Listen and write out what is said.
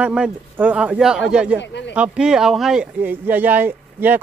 ไม่ เออ เอา เอาพี่เอาให้ยายแยก